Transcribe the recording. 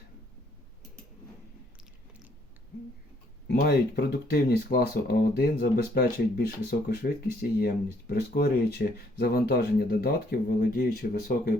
Мають продуктивність класу А1, забезпечують більш високу швидкість і ємність, прискорюючи завантаження додатків, володіючи високою.